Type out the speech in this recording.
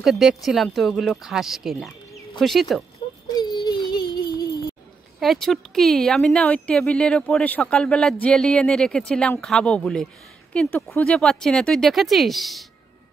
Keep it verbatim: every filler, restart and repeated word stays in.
ওকে দেখছিলাম তো ওগুলো খাস কিনা। খুশি তো? এই ছুটকি, আমি না ওই টেবিলের ওপরে সকালবেলা জেলি এনে রেখেছিলাম খাবো বলে, কিন্তু খুঁজে পাচ্ছি না। তুই দেখেছিস?